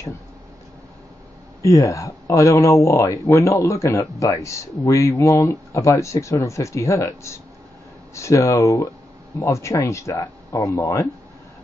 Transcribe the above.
Yeah, I don't know why. We're not looking at bass. We want about 650 hertz. So I've changed that on mine.